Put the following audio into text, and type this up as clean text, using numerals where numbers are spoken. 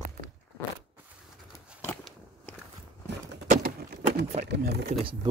In fact, let me have a look at this book.